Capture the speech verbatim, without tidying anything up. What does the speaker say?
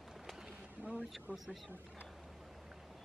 Молочко сосет.